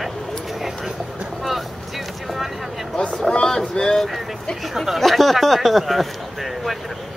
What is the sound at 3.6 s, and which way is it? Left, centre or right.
Speech, centre.